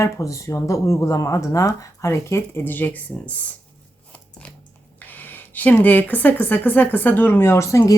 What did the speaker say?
Pozisyonda uygulama adına hareket edeceksiniz. Şimdi kısa kısa kısa kısa durmuyorsun.